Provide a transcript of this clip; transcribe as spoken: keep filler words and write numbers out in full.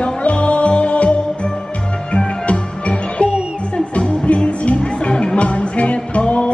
路，孤身走遍千山萬尺土。